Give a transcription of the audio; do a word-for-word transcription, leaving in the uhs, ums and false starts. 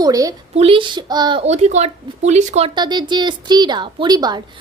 করে police অধিকর police কর্তাদের যে স্ত্রীরা, পরিবার।